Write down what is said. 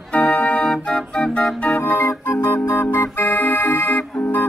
(no speech)